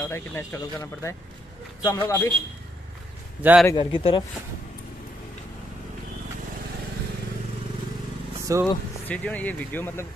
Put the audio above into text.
होता है, कितना स्ट्रगल करना पड़ता है। तो हम लोग अभी जा रहे घर की तरफ। सो स्टे ट्यून, ये वीडियो मतलब।